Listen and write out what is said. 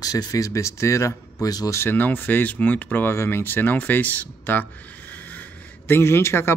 Que você fez besteira, pois você não fez, muito provavelmente você não fez, tá? Tem gente que acaba